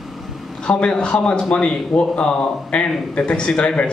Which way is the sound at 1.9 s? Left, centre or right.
Centre.